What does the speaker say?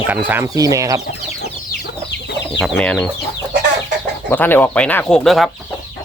กัน3-4แม่ครับ นี่ครับแม่หนึ่ง บ่ท่านได้ออกไปหน้าโคกเด้อครับ